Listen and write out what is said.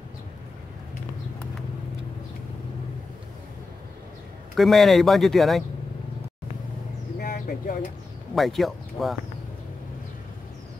Cây me này bao nhiêu tiền anh? Cây me 7 triệu nhé. 7 triệu. Vâng.